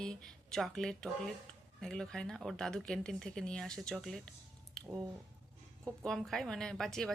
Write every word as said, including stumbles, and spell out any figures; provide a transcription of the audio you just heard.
Chocolate টকলেট এগুলো খায় না। ওর দাদু ক্যান্টিন থেকে নিয়ে আসে চকলেট, ও খুব কম খায়, মানে বাঁচিয়ে।